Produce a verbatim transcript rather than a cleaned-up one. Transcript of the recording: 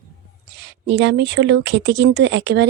নিরামিষ হলেও খেতে কিন্তু একেবারে।